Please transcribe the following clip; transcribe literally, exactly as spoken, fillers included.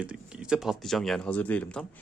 İşte patlayacağım yani, hazır değilim tam.